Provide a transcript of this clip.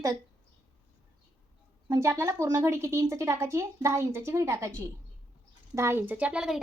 म्हणजे आपल्याला पूर्ण घडी किती इंचची टाकायची आहे? 10 इंचची घडी टाकायची. 10 इंचची आपल्याला घडी.